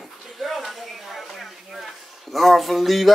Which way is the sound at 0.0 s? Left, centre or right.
Centre.